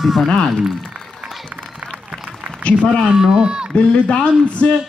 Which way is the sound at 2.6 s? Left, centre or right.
Left.